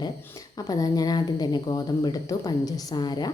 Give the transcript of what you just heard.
അപ്പോൾ അതാ ഞാൻ ആദ്യം തന്നെ ഗോതമ്പെടുത്തു, പഞ്ചസാര.